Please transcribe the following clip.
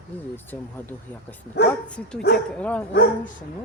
І в цьому году якось не так цвітуть, як раніше. Ну,